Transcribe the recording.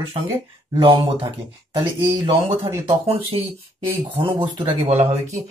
সঙ্গে লম্ব থাকে। তাহলে এই লম্ব থাকলে তখন এই ঘন বস্তুটাকে বলা হবে কি?